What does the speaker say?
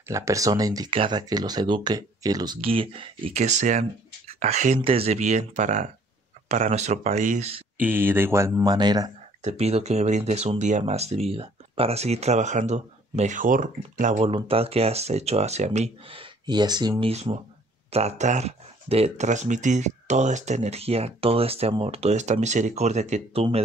La persona indicada que los eduque, que los guíe y que sean agentes de bien para nuestro país. Y de igual manera te pido que me brindes un día más de vida para seguir trabajando mejor la voluntad que has hecho hacia mí y asimismo tratar de transmitir toda esta energía, todo este amor, toda esta misericordia que tú me